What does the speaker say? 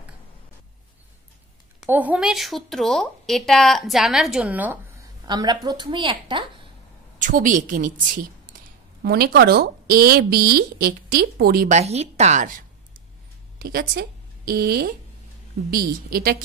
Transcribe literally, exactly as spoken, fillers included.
ওহমের সূত্র এটা জানার জন্য আমরা প্রথমেই একটা ছবি এঁকে নিচ্ছি। মনে করো এ বি একটি পরিবাহী তার, ঠিক আছে? এ বি এটা কি?